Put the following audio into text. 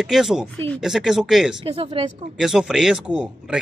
¿Queso? Sí. ¿Ese queso qué es? Queso fresco. Queso fresco.